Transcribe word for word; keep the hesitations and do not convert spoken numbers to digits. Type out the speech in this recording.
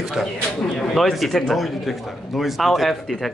Noise detector. Noise detector. Noise R F detector.